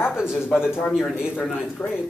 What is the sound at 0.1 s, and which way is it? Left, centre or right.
Speech, centre.